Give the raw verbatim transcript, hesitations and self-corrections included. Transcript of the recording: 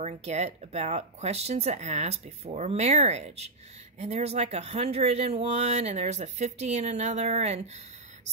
And get about questions to ask before marriage. And there's like a hundred and one, and there's a fifty and another. And